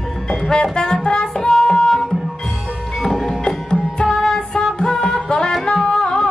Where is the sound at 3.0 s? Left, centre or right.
Centre.